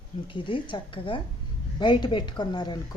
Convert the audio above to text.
ఇంక ఇది చక్కగా బయట పెట్టుకున్నారనుకో.